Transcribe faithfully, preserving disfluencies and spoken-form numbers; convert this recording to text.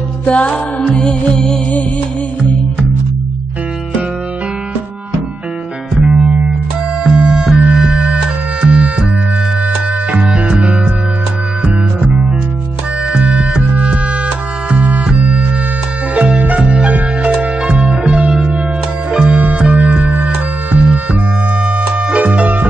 없다네.